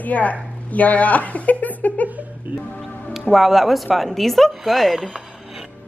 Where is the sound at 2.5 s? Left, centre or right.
Right.